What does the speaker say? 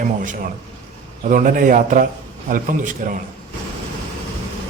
മോശമാണ്. അതുകൊണ്ട് തന്നെ യാത്ര അല്പം ദുഷ്കരമാണ്.